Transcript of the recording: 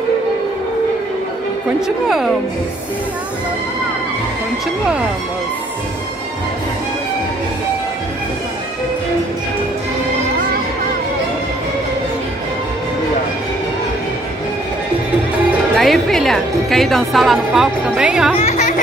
Continuamos. Continuamos. Daí, filha, quer ir dançar lá no palco também, ó?